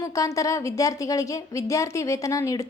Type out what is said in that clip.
ಮುಖಾಂತರ ವಿದ್ಯಾರ್ಥಿಗಳಿಗೆ ವಿದ್ಯಾರ್ಥಿ ವೇತನ ನೀಡುತ್ತಾರೆ.